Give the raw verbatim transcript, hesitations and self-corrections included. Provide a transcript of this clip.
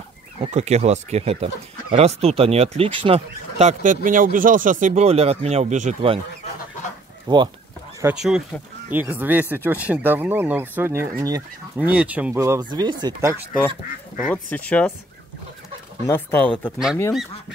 О, какие глазки это. Растут они отлично. Так, ты от меня убежал, сейчас и бройлер от меня убежит, Вань. Во. Хочу их взвесить очень давно, но все не, не, нечем было взвесить. Так что вот сейчас настал этот момент.